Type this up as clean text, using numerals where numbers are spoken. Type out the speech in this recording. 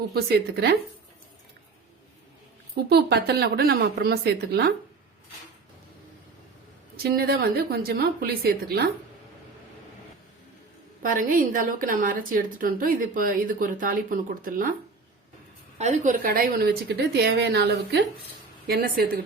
உப்பு சேர்த்துக்கிறேன். உப்பு பத்தலைனா கூட நம்ம அப்புறமா சேர்த்துக்கலாம். சின்னதாக வந்து கொஞ்சமாக புளி சேர்த்துக்கலாம். பாருங்க, இந்த அளவுக்கு நம்ம அரைச்சி எடுத்துட்டு வந்துட்டோம். இது இப்போ இதுக்கு ஒரு தாளிப்பு ஒன்று கொடுத்துடலாம். அதுக்கு ஒரு கடாய் ஒன்று வச்சுக்கிட்டு தேவையான அளவுக்கு எண்ணெய் சேர்த்துக்கிட்டு.